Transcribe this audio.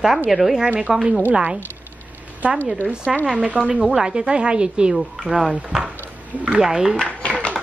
8 giờ rưỡi hai mẹ con đi ngủ lại. 8 giờ rưỡi sáng hai mẹ con đi ngủ lại cho tới 2 giờ chiều rồi dậy.